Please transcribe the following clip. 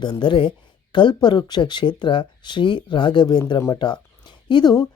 ಅಂದರೆ ಕಲ್ಪವೃಕ್ಷ ಕ್ಷೇತ್ರ ಶ್ರೀ ರಾಘವೇಂದ್ರ ಮಠ. ಇದು.